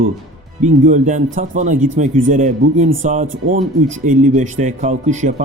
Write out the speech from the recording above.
Bingöl'den Tatvan'a gitmek üzere bugün saat 13.55'te kalkış yapan